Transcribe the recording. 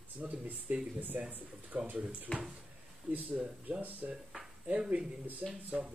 It's not a mistake in the sense of the contrary of truth. It's just erring in the sense of